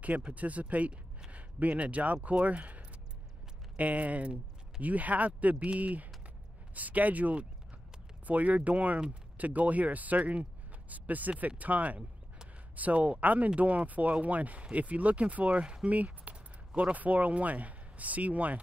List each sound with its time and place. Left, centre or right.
0.0 s speech: right
15.9 s speech: right